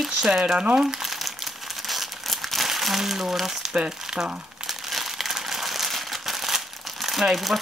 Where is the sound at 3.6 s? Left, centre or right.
Centre.